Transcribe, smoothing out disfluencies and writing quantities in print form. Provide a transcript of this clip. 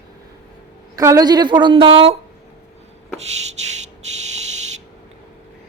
কালো জিরে ফোড়ন দাও।